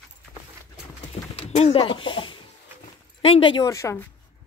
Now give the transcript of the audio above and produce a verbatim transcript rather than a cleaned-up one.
Menj be! Menj be gyorsan!